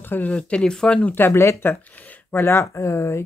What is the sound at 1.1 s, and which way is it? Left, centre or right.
Speech, left.